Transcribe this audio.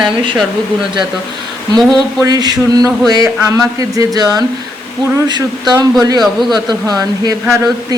আমি সর্বগুণজাত। মোহ পরিশূন্য হয়ে আমাকে যে জন পুরুষ উত্তম বলে অবগত হন, হে ভারত,